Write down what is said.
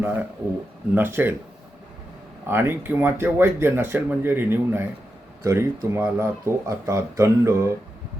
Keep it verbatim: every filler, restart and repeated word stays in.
नसेल आणि किंवा ते वैध नसेल, म्हणजे रिन्यू नाही, तरी तुम्हाला तो आता दंड.